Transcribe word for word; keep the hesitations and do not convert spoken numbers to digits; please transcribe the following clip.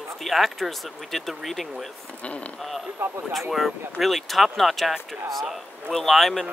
The actors that we did the reading with, mm-hmm. uh, which were really top-notch actors. Uh, Will Lyman.